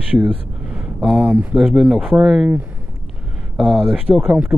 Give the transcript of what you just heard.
Shoes. There's been no fraying. They're still comfortable.